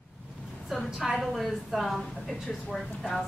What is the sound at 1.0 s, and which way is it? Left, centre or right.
A woman's voice, centre.